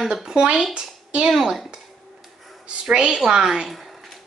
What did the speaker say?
The point inland, straight line.